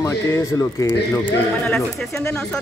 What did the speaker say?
¿Qué es lo que? Bueno, la asociación de nosotros.